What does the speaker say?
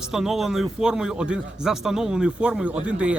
За встановленою формою 1 ДС.